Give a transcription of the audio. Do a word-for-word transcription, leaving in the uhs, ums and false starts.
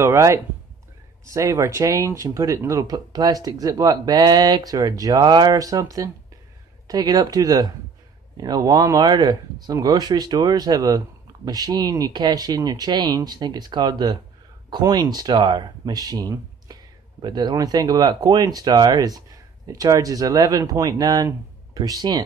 Right? Save our change and put it in little pl- plastic Ziploc bags or a jar or something. Take it up to the, you know, Walmart or some grocery stores have a machine you cash in your change. I think it's called the Coinstar machine. But the only thing about Coinstar is it charges eleven point nine percent.